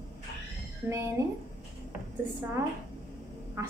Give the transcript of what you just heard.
8 9.